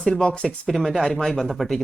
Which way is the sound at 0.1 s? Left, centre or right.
Centre.